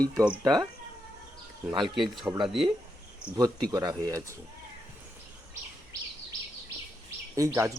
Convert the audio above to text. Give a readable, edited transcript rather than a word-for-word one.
এই টবটা নারকেল ছবড়া দিয়ে ভর্তি করা হয়ে আছে। এই গাছ।